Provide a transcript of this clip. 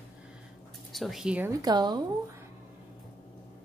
So here we go.